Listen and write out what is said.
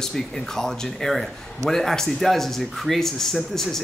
Speak, in collagen area. What it actually does is it creates a synthesis.